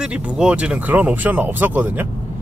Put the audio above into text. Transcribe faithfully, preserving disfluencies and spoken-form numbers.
무거워지는 그런 옵션은 없었거든요.